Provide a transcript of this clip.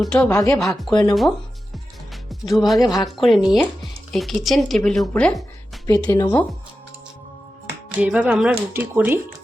দুটো ভাগে ভাগ করে নেব। দুভাগে ভাগ করে নিয়ে এই কিচেন টেবিলের উপরে পেতে নেব। যেভাবে আমরা রুটি করি।